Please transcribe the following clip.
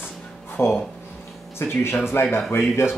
For situations like that where you just